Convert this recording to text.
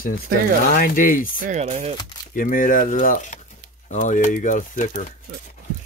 Since the 90s. I got a hit. Give me that luck. Oh yeah, you got a thicker.